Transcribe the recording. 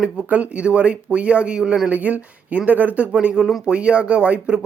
கணிப்புகள் இதுவரை பொய்யாகியுள்ள நிலையில் இந்த கருத்து கணிப்புகளும் பொய்யாக வாய்ப்பிருப்ப.